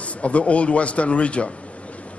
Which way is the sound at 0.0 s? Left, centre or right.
Left.